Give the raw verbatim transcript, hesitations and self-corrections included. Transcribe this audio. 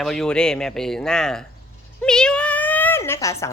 บ่อยู่เด้แม่ไปหน้า มีวันนะคะสั่ง